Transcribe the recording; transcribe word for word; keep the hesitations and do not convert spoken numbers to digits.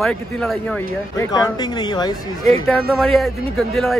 भाई कितनी लड़ाइयाँ हुई है, एक टाइम कोई काउंटिंग नहीं है भाई इस चीज़ की। एक टाइम तो हमारी इतनी गंदी लड़ाई।